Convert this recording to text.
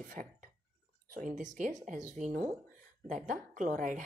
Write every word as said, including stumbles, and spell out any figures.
Effect. So in this case, as we know that the chloride.